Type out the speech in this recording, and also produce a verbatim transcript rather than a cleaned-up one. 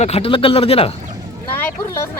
खाटीला colour दिला का? नाही, पुरलंच.